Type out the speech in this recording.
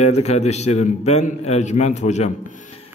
Değerli kardeşlerim, ben Ercüment Hocam.